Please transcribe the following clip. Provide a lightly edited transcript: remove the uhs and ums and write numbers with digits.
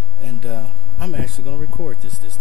And I'm actually going to record this.